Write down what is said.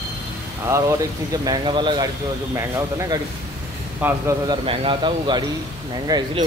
और एक चीज़, जब महंगा वाला गाड़ी जो महंगा होता है ना गाड़ी, 5-10 हज़ार महंगा आता है, वो गाड़ी महंगा इसलिए।